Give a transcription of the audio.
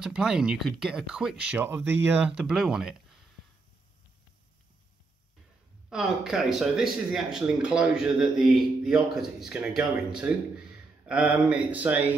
To play, and you could get a quick shot of the blue on it. Okay, so this is the actual enclosure that the Ocoote is going to go into. It's a